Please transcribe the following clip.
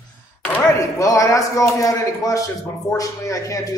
Alrighty, well, I'd ask you all if you had any questions, but unfortunately I can't do